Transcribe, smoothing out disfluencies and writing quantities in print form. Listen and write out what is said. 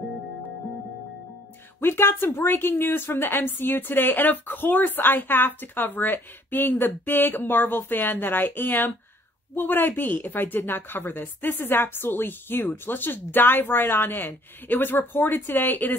We've got some breaking news from the MCU today, and of course I have to cover it, being the big Marvel fan that I am. What would I be if I did not cover this? This is absolutely huge. Let's just dive right on in. It was reported today it is